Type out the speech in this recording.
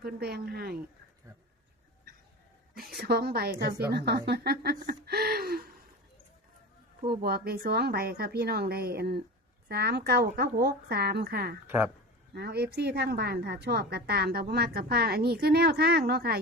เพิ่นแบ่งให้ ครับ สองใบค่ะพี่น้อง ผู้บอกได้สองใบค่ะพี่น้องได้อัน39กับ63ค่ะ ครับ เอา FC ทางบ้านถ้าชอบก็ตามแต่บ่มักก็ผ่านอันนี้คือแนวทางเนาะค่ะ